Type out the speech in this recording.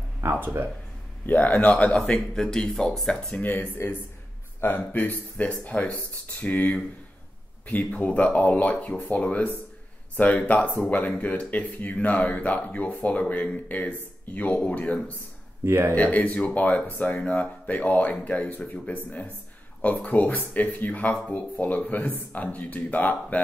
out of it. Yeah, and I think the default setting is boost this post to people that are like your followers. So that's all well and good if you know that your following is your audience. Yeah. It is your buyer persona. They are engaged with your business. Of course, if you have bought followers and you do that,